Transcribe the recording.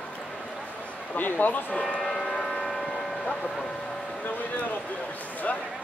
Iya. Bagus.